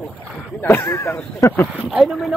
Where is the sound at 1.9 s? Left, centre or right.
Centre.